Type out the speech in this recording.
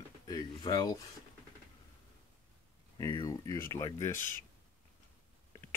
A valve. You use it like this. It